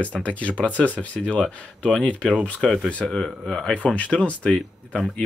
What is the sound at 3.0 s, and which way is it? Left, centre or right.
Speech, centre.